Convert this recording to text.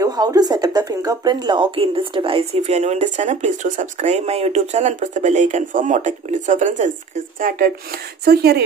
How to set up the fingerprint lock in this device. If you are new in this channel, please do subscribe my YouTube channel and press the bell icon for more tech videos. So friends, let's get started. So here